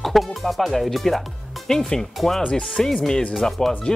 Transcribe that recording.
como papagaio de pirata. Enfim, quase 6 meses após